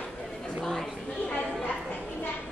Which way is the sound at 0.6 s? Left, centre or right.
Centre.